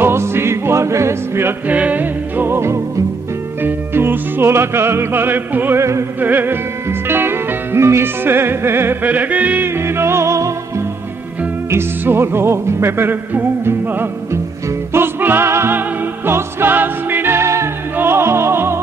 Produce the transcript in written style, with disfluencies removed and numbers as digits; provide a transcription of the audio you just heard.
Los iguales viajeros, tú sola calmar puedes mi sed de peregrino, y solo me perfuma tus blancos jazmineros.